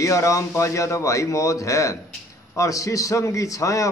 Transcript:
आराम पा जा तो भाई मौज है। और शीशम की छाया।